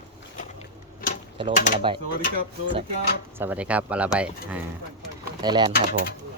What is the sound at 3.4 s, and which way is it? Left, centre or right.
Speech, centre.